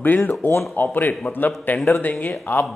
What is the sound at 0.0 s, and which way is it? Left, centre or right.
Speech, left.